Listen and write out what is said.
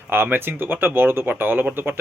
Matching dupatta, বড় dupatta, all over dupatta.